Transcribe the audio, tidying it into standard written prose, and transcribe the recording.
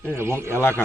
এবং এলাকা।